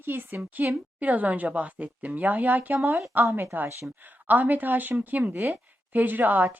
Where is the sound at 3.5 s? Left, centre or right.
Right.